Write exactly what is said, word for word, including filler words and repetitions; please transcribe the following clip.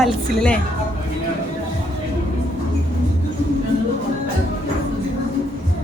അല്ലേ?